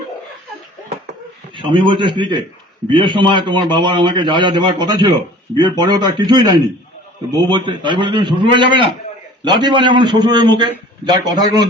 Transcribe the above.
স্বামী বলছে স্ত্রীকে, বিয়ের সময় তোমার বাবার আমাকে যা যা দেওয়ার কথা ছিল, বিয়ের পরেও তার কিছুই দেয়নি। তো বউ বলছে, তাই বলে তুমি শ্বশুর হয়ে যাবে না? লাথি মানে এমন শ্বশুরের মুখে, যার কথার কোনো।